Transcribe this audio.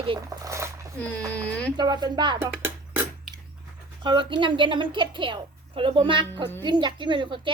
เย็น แต่ว่าเป็นบ้าปะ เขาว่ากินน้ำเย็นน่ะมันเค็ดแขว เขาเลยบ่มัก เขากินอยากกินมันเขาแก